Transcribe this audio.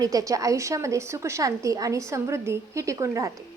त्याच्या आयुष्यामध्ये सुख, शांती आणि समृद्धी ही टिकून राहते.